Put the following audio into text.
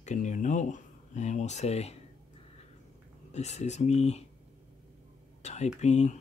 Make a new note, and we'll say, this is me typing.